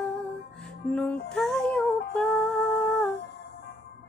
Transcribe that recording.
Nung tayo pa.